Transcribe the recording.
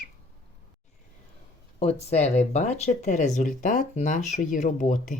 Оце ви бачите результат нашої роботи.